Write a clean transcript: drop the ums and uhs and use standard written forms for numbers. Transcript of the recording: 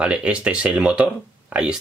¿Vale? Este es el motor, ahí está.